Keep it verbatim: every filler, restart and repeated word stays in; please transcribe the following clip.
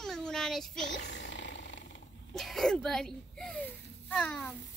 Moon on his face. Buddy. Um.